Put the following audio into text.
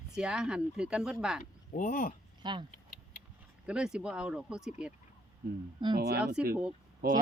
เสียหันถือกันเบิดบ้าน โอ้ ค่ะ ก็เลยสิบ่เอาดอก61 เพราะ สิเอา ว่ามันถือ 16 เพราะว่า